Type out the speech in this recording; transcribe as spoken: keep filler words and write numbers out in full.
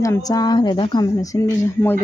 ꯌꯥꯝ ꯆꯥꯈ꯭ꯔꯦꯗ ꯈꯥꯃꯦꯟ ꯑꯁꯤꯟꯕꯤꯁꯦ ꯃꯣꯏꯗꯣ꯫